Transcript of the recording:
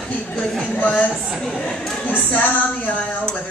Pete Goodkin was. He sat on the aisle, whether